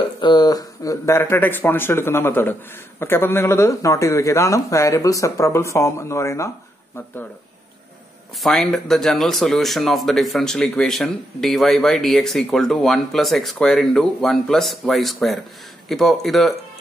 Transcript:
ഡയറക്റ്റായിട്ട് എക്സ്പോണൻഷ്യൽ എടുക്കുന്ന method. Okay, അപ്പൊ നിങ്ങളത് നോട്ട് ചെയ്ത് വെക്കുക. ഇതാണ് variable separable form എന്ന് പറയുന്ന method. Find the general solution of the differential equation dy by dx equal to 1 plus x square into 1 plus y square. ഇപ്പോൾ ഇത്